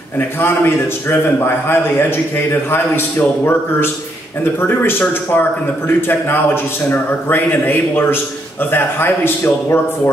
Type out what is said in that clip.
An economy that's driven by highly educated, highly skilled workers, and the Purdue Research Park and the Purdue Technology Center are great enablers of that highly skilled workforce.